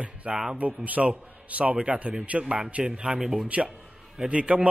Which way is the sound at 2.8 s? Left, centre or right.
Right.